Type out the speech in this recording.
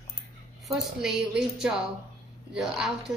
Firstly, we draw the outer